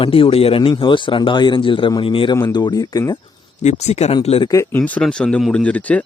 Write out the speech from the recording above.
வண்டியுடைய running hours 2000 சில்லரை மணி நேரம் வந்து ஓடி இருக்குங்க. எஃப்சி கரண்ட்டில் இருக்குது. இன்சூரன்ஸ் வந்து முடிஞ்சிருச்சு.